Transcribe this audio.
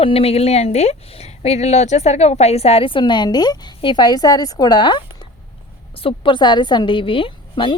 కొన్ని మిగిలినాయండి. వీటిల్లో వచ్చేసరికి ఒక 5 శారీస్ ఉన్నాయండి. ఈ 5 శారీస్ కూడా సూపర్ శారీస్ అండి. ఇవి మంచి.